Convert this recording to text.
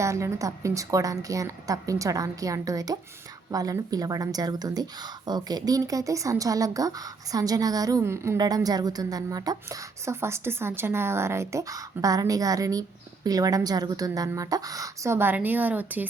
దారులను తప్పించడానికి అంటూ అయితే వాళ్ళను పిలవడం జరుగుతుంది. ఓకే, దీనికైతే సంచాలకుగా సంజన గారు ఉండడం జరుగుతుందన్నమాట. సో ఫస్ట్ సంజన గారు అయితే భరణి గారిని పిలవడం జరుగుతుందన్నమాట. సో భరణి గారు వచ్చేసి.